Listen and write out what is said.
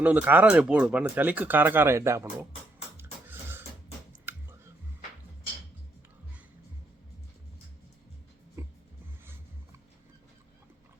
ಒಂದು ಖಾರನೇ ಬೋಡು ಬಣ್ಣ ಚಳಿಕ್ ಖಾರ ಖಾರ ಎಡ್ಡೆ ಆಪುಂಡು.